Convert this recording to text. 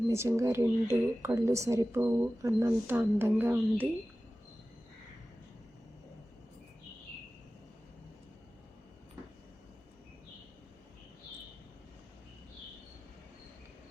నిజంగా రెండు కళ్ళు సరిపోవు అన్నంత అందంగా ఉంది.